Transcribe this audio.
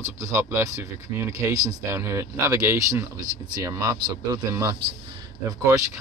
Up the top left, you have your communications down here, navigation, obviously you can see your maps, so built-in maps. Now of course you